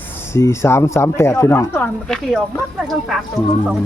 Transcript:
4338 พี่น้อง สองก็สี่ออกหมดเลยทั้งสามตัวทั้งสอง